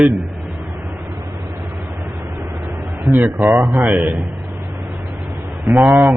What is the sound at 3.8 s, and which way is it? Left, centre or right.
Speech, centre.